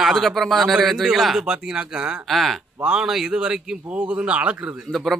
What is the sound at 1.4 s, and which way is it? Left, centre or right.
Speech, centre.